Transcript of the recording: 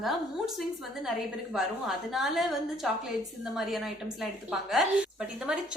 Mood swings வந்து நிறைய பேருக்கு வரும். அதனால வந்து சாக்லேட்ஸ் இந்த மாதிரியான ஐட்டம்ஸ்லாம் எடுத்துப்பாங்க. பட் இந்த மாதிரி